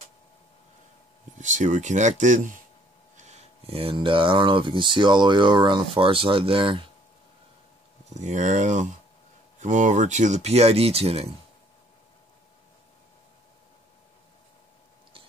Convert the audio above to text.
You see we connected, and I don't know if you can see all the way over on the far side there. The arrow. Come over to the PID tuning.